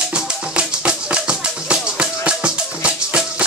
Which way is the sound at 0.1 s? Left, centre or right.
Centre.